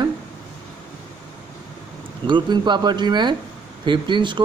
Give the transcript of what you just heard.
Grouping property में 15 को।